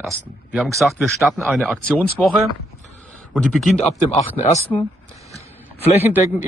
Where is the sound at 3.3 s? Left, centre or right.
Centre.